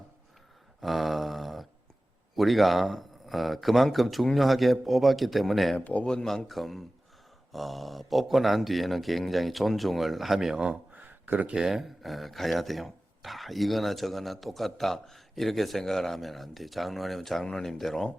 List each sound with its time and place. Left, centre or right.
0.8 s a sound: centre
2.3 s speech: centre
5.8 s speech: left
6.2 s speech: centre
10.5 s speech: right
10.9 s a sound: right
11.5 s speech: centre
17.4 s speech: centre
17.7 s speech: centre